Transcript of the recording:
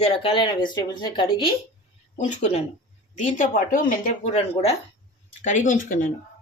రకాలైన వెజిటేబుల్స్ని కడిగి ఉంచుకున్నాను. దీంతోపాటు మెంతె కూరను కూడా కడిగి ఉంచుకున్నాను.